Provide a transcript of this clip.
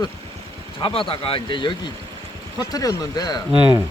잡아다가 이제 여기 터트렸는데 예.